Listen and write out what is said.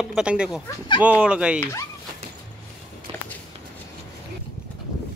पतंग देखो वो उड़ गई।